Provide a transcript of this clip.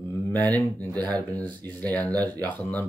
Mənim indi hər biriniz izləyənlər yaxından.